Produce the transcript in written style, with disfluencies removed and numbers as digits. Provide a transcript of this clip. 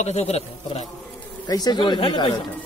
कैसे जोड़ के निकाला था?